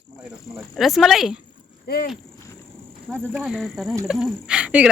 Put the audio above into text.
Rasmalai. ए, माझं झालं, आता राहिलं. इकडं.